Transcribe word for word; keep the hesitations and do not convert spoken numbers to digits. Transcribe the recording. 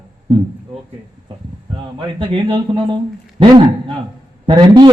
ఉమ్. Okay. ఆ, మరి ఇంతకు ఏం చదువుకున్నావు నువ్వు? నేనా ఆ. Sir, MBA.